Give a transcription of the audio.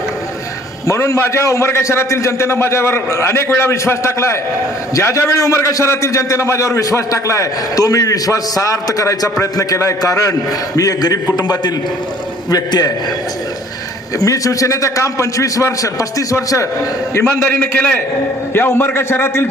म्हणून माझ्या उमरगा शहरातील जनतेनं माझ्यावर अनेक वेळा विश्वास टाकलाय. ज्या ज्यावेळी उमरगा शहरातील जनतेनं माझ्यावर विश्वास टाकलाय, तो मी विश्वास सार्थ करायचा प्रयत्न केलाय, कारण मी एक गरीब कुटुंबातील व्यक्ती आहे. मी शिवसेनेचं काम 25 वर्ष, 35 वर्ष इमानदारीने केलंय. या उमरगा शहरातील.